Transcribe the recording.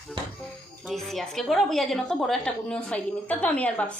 দিছি। আজকে ঘরো বইয়া যেন অত বড় একটা গুড নিউজ পাইলিমু, তা তো আমি আর ভাবছি।